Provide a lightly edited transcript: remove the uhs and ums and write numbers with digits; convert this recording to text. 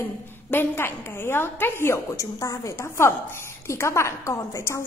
Bên cạnh cái cách hiểu của chúng ta về tác phẩm thì các bạn còn phải trau.